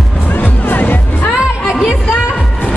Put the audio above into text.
¡Ay, aquí está!